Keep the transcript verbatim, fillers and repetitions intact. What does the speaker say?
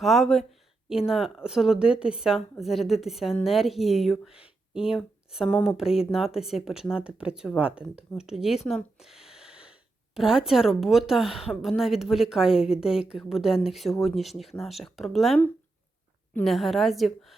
Кави і насолодитися, зарядитися енергією і самому приєднатися і починати працювати. Тому що дійсно праця, робота, вона відволікає від деяких буденних сьогоднішніх наших проблем, негараздів.